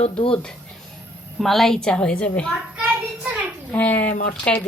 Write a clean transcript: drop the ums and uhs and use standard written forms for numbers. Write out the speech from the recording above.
দুধ মালাই চা হয়ে যাবে। হ্যাঁ, মটকায়।